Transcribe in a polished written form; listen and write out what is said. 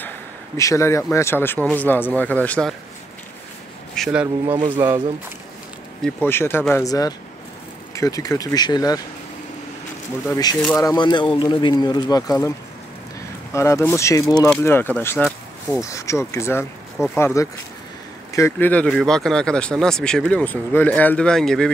Bir şeyler yapmaya çalışmamız lazım arkadaşlar. Bir şeyler bulmamız lazım. Bir poşete benzer. Kötü kötü bir şeyler. Burada bir şey var ama ne olduğunu bilmiyoruz, bakalım. Aradığımız şey bu olabilir arkadaşlar. Of, çok güzel. Kopardık. Köklü de duruyor. Bakın arkadaşlar, nasıl bir şey biliyor musunuz? Böyle eldiven gibi.